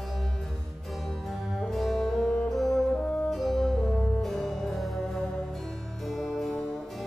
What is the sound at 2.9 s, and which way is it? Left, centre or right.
Brass instrument, centre.